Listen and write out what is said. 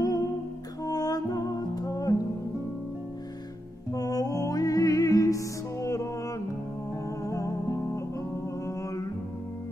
彼方に青い空がある。